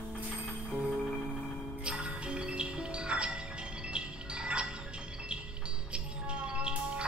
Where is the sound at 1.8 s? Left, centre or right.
Centre.